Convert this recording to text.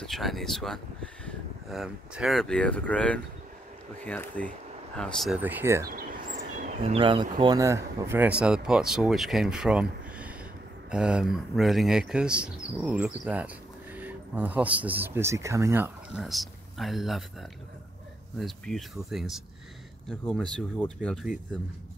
The Chinese one, terribly overgrown, looking at the house over here. And round the corner, got various other pots, all which came from Rolling Acres. Oh, look at that. One of the hostas is busy coming up. I love that. Look at those beautiful things. They look almost as if you ought to be able to eat them.